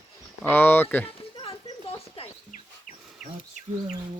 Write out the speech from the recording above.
ওকে।